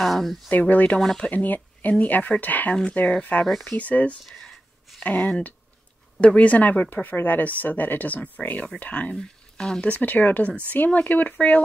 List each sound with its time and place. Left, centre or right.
0.0 s speech: centre
0.5 s speech: left
1.0 s speech: centre
1.3 s speech: left
2.7 s speech: centre
4.3 s a sound: centre
5.0 s speech: left
9.1 s speech: centre
9.8 s speech: left